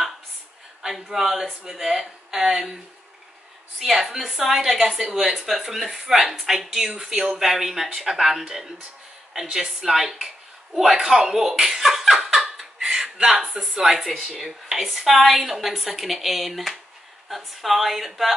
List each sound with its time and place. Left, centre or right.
0.8 s a woman's voice: centre
3.8 s a woman's voice: centre
12.5 s a sound: centre
13.2 s speech: right
13.7 s a woman's voice: centre